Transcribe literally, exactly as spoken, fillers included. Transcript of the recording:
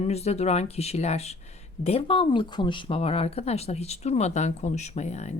Önünüzde duran kişiler. Devamlı konuşma var arkadaşlar. Hiç durmadan konuşma yani.